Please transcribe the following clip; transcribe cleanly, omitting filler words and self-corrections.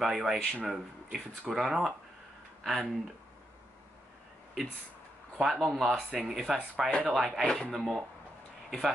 Evaluation of if it's good or not, and it's quite long lasting. If I spray it at like 8 in the morning, if I